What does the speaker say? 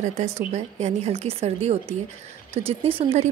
रहता है सुबह, यानी हल्की सर्दी होती है। तो जितनी सुंदर ये